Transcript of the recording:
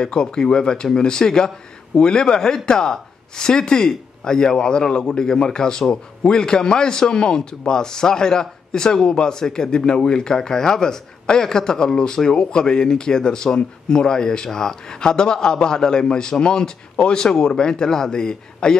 Koobka UEFA Champions League weliba xitaa City ayaa wacdaro lagu dhigay, markaasoo wiilka Mason Mount baa saaxira isagu baasay, kadibna wiilka Kai Havertz ayaa ka takhalusay oo u qabeeyay ninkii Ederson Moraes ahaa. Haddaba aabbaha dhalay Mason Mount oo isagu warbaahinta la hadlayay ayaa.